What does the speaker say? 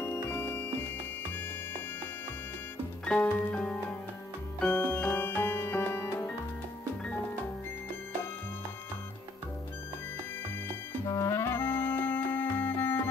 (no speech)